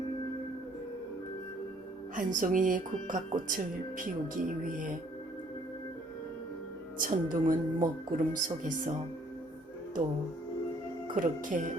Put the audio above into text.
한 송이의 국화꽃을 피우기 위해 천둥은 먹구름 속에서 또 그렇게.